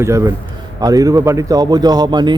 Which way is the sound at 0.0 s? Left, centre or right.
Centre.